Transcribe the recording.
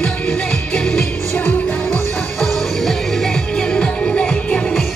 넌 내게 미쳐가. 넌 내게.